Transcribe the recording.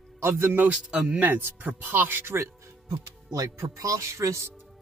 Of the most immense, preposterous.